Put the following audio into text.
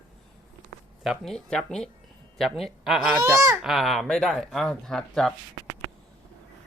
จับงี้ จับงี้ จับงี้ จับ ไม่ได้ หัดจับ